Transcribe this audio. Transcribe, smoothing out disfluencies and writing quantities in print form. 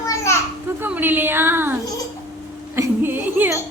தூக்க முடியலையா? ஐயோ.